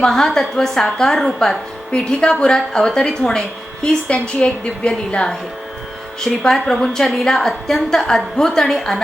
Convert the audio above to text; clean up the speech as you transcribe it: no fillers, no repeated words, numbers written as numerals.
महातत्व साकार रूपात पीठिकापुरात अवतरित होणे हीच त्यांची एक दिव्य लीला आहे. श्रीपाद प्रभूंच्या लीला अत्यंत अद्भुत आणि.